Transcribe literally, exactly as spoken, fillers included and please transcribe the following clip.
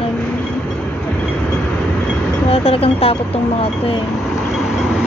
Wala talagang takot tong mga to eh.